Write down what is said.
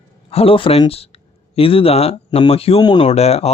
Hello friends, இதுதான் நம்ம ஹியூமனோட.